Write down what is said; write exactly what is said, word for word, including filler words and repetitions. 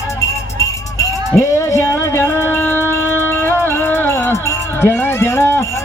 હે જણા જણા જણા જણા.